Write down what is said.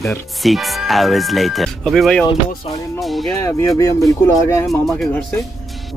6 hours later. अभी भाई almost 9:30 हो गया है। अभी अभी हम बिल्कुल आ गए हैं मामा के घर से।